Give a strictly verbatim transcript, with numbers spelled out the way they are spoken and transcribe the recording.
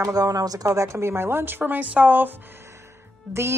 Ago, and I was like, oh, that can be my lunch for myself. The